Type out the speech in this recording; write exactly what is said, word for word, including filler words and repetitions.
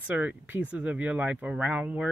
Insert pieces of your life around work.